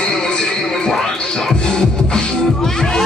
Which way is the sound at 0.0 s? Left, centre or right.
Left.